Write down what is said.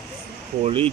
Poliția.